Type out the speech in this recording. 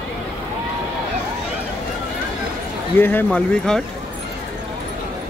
ये है मालवी घाट।